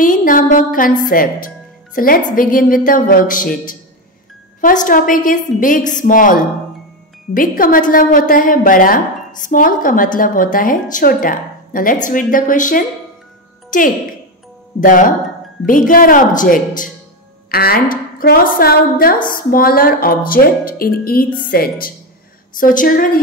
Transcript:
Number concept. So let's begin with the worksheet. First topic is big small. Big का मतलब होता है बड़ा, small का मतलब होता है छोटा। Now let's read the question. Tick the bigger object and cross out the smaller object in each set. So children,